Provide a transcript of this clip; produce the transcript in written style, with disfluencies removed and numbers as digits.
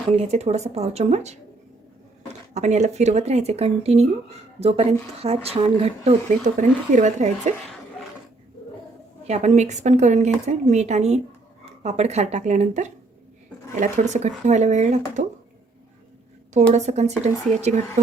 टाकून घ्यायचे थोडंसं पाव चम्मच. आपण याला फिरवत राहायचे कंटिन्यू, जोपर्यंत हा छान घट्ट होत नाही तोपर्यंत फिरवत राहायचं. हे आपण मिक्स पण करून घ्यायचं आहे. मीठ आणि पापडखार टाकल्यानंतर याला थोडंसं घट्ट व्हायला वेळ लागतो. थोडंसं कन्सिस्टन्सी याची घट्ट.